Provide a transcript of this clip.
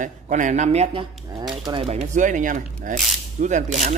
Đấy, con này là 5 m nhá. Đấy, con này 7,5 m này anh em này. Đấy, rút ra từ hãm.